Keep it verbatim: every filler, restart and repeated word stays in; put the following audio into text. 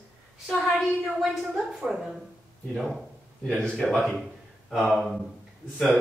So how do you know when to look for them? You don't. You know, just get lucky. Um, so.